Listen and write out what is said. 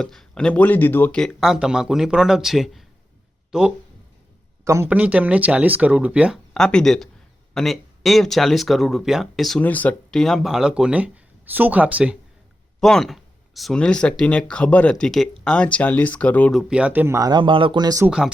અને બોલી દીધું કે આ તમાકુની પ્રોડક્ટ છે, તો કંપની તેમને 40 કરોડ રૂપિયા આપી દેત અને એ 40 કરોડ રૂપિયા એ સુનિલ શેટ્ટીના બાળકોને સુખ આપશે. પણ સુનિલ શેટ્ટીને ખબર હતી કે આ 40 કરોડ રૂપિયા તે મારા બાળકોને સુખ આપશે.